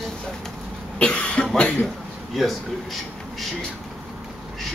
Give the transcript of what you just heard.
Marina, yes, she.